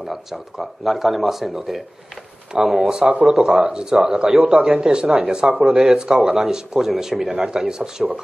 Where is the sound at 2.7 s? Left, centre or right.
Centre.